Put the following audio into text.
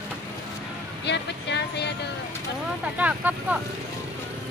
Biar pecah, saya ada. Oh, tak cakap kok.